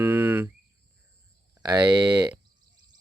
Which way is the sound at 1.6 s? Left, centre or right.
Centre.